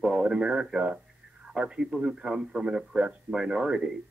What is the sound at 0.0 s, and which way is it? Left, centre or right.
Speech, centre.